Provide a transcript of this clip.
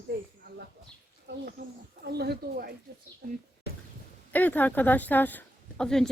Değilsin Allah var. Allah Allah. Allah'a dua ediyorsun. Evet arkadaşlar, az önce